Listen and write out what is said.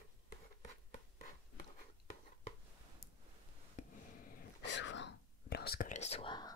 Souvent, lorsque le soir